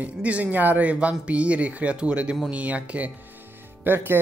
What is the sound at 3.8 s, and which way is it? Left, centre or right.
Speech, right.